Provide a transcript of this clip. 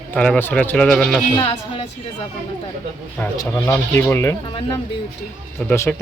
তারা বা ছেড়ে চলে যাবেন না তো? না, ছাড়া ছেড়ে যাবো না তারা। আচ্ছা, আপনার নাম কি বললেন? আমার নাম বিউটি। তো দর্শক।